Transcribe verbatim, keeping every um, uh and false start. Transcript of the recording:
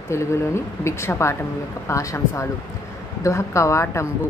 తెలుగులోని భిక్ష పాఠం యొక్క పాఠ్యాంశాలు. దుహ కవాటంబు.